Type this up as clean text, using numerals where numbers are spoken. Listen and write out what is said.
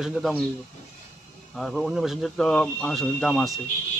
Passenger দাম হইব, আর অন্য প্যাসেঞ্জার তো মানুষের দাম আছে।